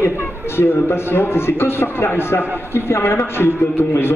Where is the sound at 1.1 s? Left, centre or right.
Left.